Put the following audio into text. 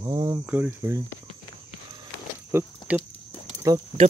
Long cutty thing. Hooked up, hooked up.